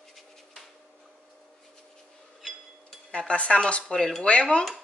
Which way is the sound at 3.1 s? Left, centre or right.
Left.